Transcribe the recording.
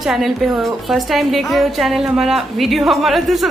Channel पे हो, first time देख रहे हो चैनल हमारा, वीडियो हमारा, तो।